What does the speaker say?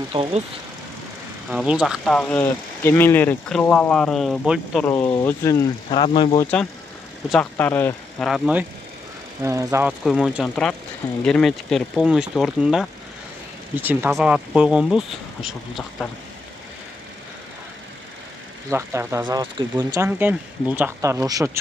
9. Бул жактагы эмелери, крылалары, болттору өзүнүн родной боюнча, бул жактары родной, заводской боюнча турат. Герметиктери полностью ордунда, ичин тазалатып койгонбуз. Ошо бул жактар да заводской боюнча экен. Бул жактар ошо.